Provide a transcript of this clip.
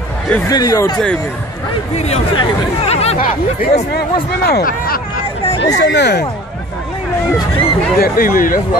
It's videotaping. Videotaping. What's been on? What's your name? Yeah, Lily, that's right.